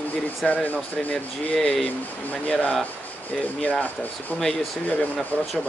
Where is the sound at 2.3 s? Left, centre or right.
Left.